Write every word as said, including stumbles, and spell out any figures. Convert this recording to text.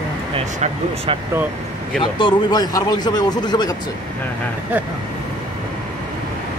হ্যাঁ, শাক শাকটা গেল। শাক তো রুমি ভাই হারবাল হিসেবে, ওষুধ হিসেবে খাচ্ছে। হ্যাঁ হ্যাঁ।